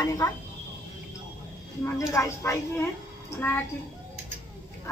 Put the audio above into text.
का मंदिर राइस पाई हैं बनाया।